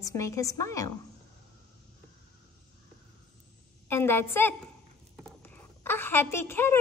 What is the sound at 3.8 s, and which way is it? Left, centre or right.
Child singing, centre.